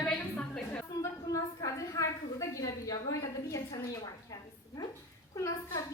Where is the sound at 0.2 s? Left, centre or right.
Centre.